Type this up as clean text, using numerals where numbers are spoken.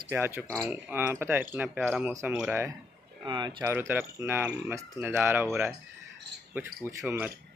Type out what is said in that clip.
पे आ चुका हूँ। पता है इतना प्यारा मौसम हो रहा है, चारों तरफ इतना मस्त नज़ारा हो रहा है, कुछ पूछो मत।